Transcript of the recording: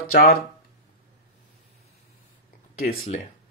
4 case लें।